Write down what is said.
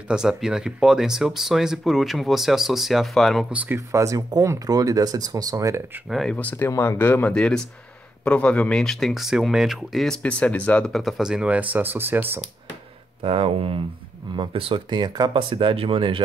Mirtazapina que podem ser opções e, por último, você associar fármacos que fazem o controle dessa disfunção erétil, né? E você tem uma gama deles, provavelmente tem que ser um médico especializado para estar fazendo essa associação, tá? Uma pessoa que tenha capacidade de manejar